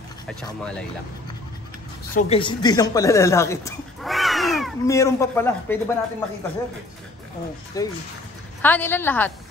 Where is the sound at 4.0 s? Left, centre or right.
Centre.